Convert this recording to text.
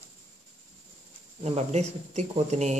நம்ம அப்படியே சுற்றி கோத்துனே.